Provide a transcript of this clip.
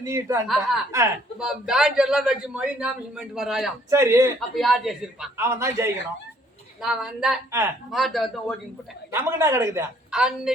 நீட்டான்ட்டான். பேஞ்செல்லாம் வச்சு போய் நாமிசிமெண்ட் வராயா. சரி. அப்ப யார் ஜெயிச்சிருப்பான்? அவன் தான் ஜெயிக்கணும். நான் வந்தேன், மாட்டை வந்து ஓட்டின்னு போட்டேன். நமக்கு என்ன கிடக்குது? அன்னைக்கு.